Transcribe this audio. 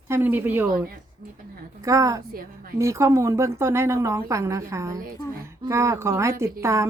ให้มันมีประโยชน์ มีปัญหาตรง ก็ เสียใหม่ๆ มีข้อมูลเบื้องต้นให้น้องๆฟังนะคะ ก็ขอให้ติดตาม